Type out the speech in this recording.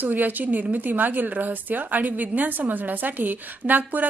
सूर्याची निर्मितीमागील रहस्य आणि विज्ञान समजण्यासाठी नागपुरात.